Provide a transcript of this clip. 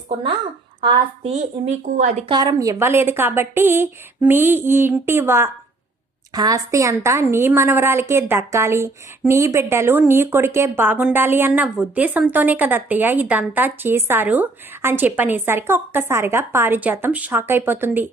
చేసుకున్న ఆస్తి మీకు అధికారం ఇవ్వలేదు కాబట్టి మీ ఇంటి ఆస్తి అంతా నీ మనవరాలకే దక్కాలి, నీ బిడ్డలు నీ కొడుకే బాగుండాలి అన్న ఉద్దేశంతోనే కదా అత్తయ్య ఇదంతా చేశారు అని చెప్పనేసరికి ఒక్కసారిగా పారిజాతం షాక్ అయిపోతుంది.